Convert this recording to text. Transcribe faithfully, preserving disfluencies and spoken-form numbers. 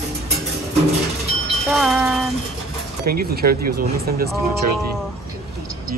Done. Can give to charity also. Next time just give to charity.